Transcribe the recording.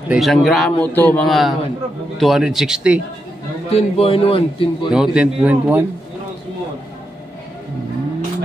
Sa isang gramo to, mga 260. 10.1, 10.1. No, 10.1.